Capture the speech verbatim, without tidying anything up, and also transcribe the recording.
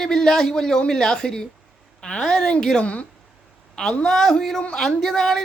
ബില്ലാഹി വൽ യൗമിൽ ആഖിരി, ആരെങ്കിലും അള്ളാഹുവിലും അന്ത്യനാളിലും.